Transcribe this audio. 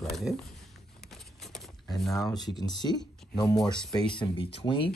Right in. And now, as you can see, no more space in between.